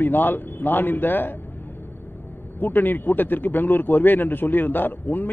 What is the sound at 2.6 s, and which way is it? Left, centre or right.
A man's voice, left.